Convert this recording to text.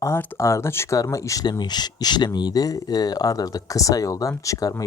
Art arda çıkarma işlemiydi. Art arda kısa yoldan çıkarma.